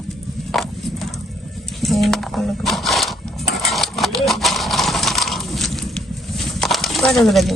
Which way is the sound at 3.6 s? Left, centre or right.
Centre.